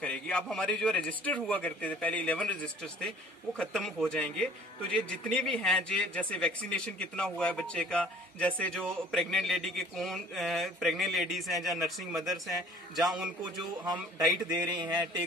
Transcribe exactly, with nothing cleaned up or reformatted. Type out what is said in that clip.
करेगी। अब हमारे जो रजिस्टर हुआ करते थे पहले इलेवन रजिस्टर्स थे, वो खत्म हो जाएंगे। तो ये जितनी भी हैं, ये जैसे वैक्सीनेशन कितना हुआ है बच्चे का, जैसे जो प्रेग्नेंट लेडी के कौन प्रेग्नेंट लेडीज हैं या नर्सिंग मदर्स हैं, जहाँ उनको जो हम डाइट दे रहे हैं, टेक।